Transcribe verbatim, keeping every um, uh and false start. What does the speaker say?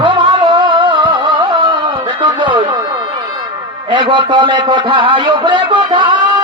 ঘুমাবো। মৃত্যুঞ্জয়। এগো তলে কোথায় উপরে কোথায়।